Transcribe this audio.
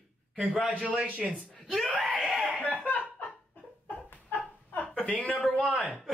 Congratulations. You ate it! Thing number one.